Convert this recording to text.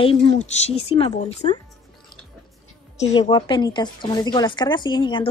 Hay muchísima bolsa que llegó apenitas. Como les digo, las cargas siguen llegando.